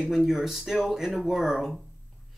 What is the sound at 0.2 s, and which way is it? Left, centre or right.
Speech, centre.